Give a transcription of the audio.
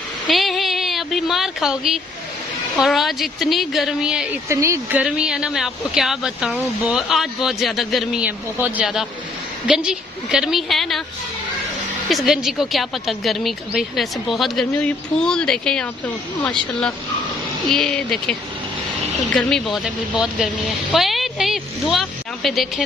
हे, अभी मार खाओगी। और आज इतनी गर्मी है, इतनी गर्मी है ना, मैं आपको क्या बताऊं, बहुत, आज बहुत ज़्यादा गर्मी है, बहुत ज़्यादा। गंजी गर्मी है ना, इस गंजी को क्या पता गर्मी का भाई। वैसे बहुत गर्मी हुई। फूल देखें यहाँ पे, माशाल्लाह, ये देखें, गर्मी बहुत है, बहुत गर्मी है। ओए नहीं दुआ, यहाँ पे देखें।